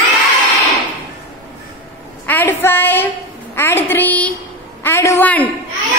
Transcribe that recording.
Add 5, add 3, add 1.